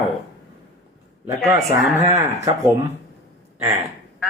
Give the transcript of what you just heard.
แล้วก็35ครับผม